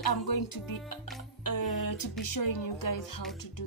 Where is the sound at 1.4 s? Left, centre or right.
Left.